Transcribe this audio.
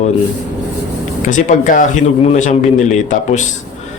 Kasi pagka hinog mo na siyang binili, tapos